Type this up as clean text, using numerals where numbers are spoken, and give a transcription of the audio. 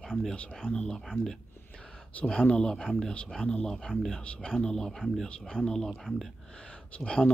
وبحمده، سبحان الله وبحمده، سبحان الله وبحمده، سبحان الله وبحمده، سبحان الله وبحمده، سبحان الله وبحمده، سبحان.